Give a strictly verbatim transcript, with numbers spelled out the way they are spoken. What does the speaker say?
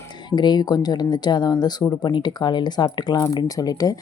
Gravy கொஞ்சம் இருந்துச்சு, அதை வந்து சூடு பண்ணிவிட்டு காலையில் சாப்பிட்டுக்கலாம் அப்படின்னு சொல்லிட்டு.